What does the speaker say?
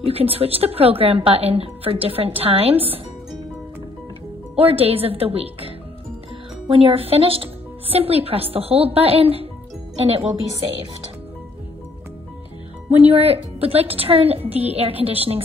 You can switch the program button for different times or days of the week. When you're finished, simply press the hold button and it will be saved. When you would like to turn the air conditioning